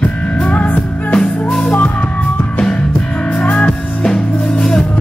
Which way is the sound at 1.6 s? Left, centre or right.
Left.